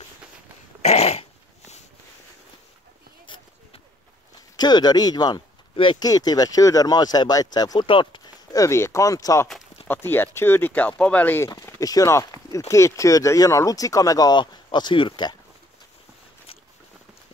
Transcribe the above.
Csődör, így van. Ő egy 2 éves csődör, Majszelyba egyszer futott, övé Kanca, a tiéd Csődike, a Pavelé, és jön a két csődör, jön a Lucika meg a Szürke.